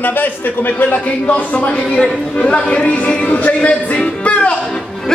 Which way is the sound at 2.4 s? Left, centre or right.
Left.